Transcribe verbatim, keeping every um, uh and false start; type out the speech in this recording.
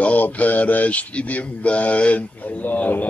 Perest idim ben.